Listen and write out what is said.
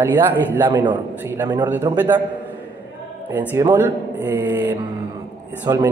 Tonalidad es la menor, ¿sí? La menor de trompeta en si bemol, sol menor.